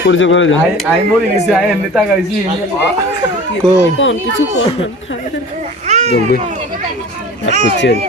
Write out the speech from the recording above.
পরিচয় করে দেন। আই মরে গেছি, আই এমনি তাকাইছি। কো। কিছু। দেখবে। করছে।